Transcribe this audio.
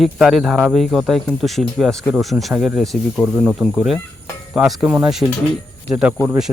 ঠিক তারই ধারাবাহিকতায় কিন্তু শিল্পী আজকে রসুন শাকের রেসিপি করবে নতুন করে। তো আজকে মনে হয় শিল্পী যেটা করবে।